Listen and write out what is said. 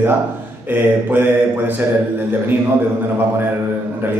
Puede ser el devenir, ¿no? De dónde nos va a poner en realidad.